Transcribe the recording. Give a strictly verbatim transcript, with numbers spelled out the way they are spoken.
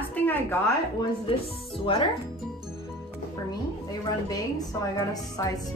Last thing I got was this sweater for me. They run big, so I got a size.